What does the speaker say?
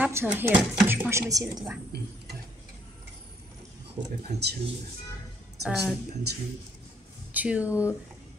Adapter here 是放适配器的，对吧？嗯，对。后背盘签的，左线盘签。 To.